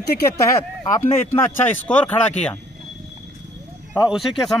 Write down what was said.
के तहत आपने इतना अच्छा स्कोर खड़ा किया और उसी के।